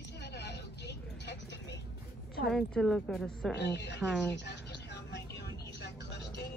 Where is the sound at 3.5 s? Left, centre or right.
Left.